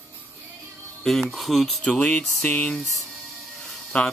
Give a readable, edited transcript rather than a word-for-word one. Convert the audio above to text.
It includes deleted scenes that I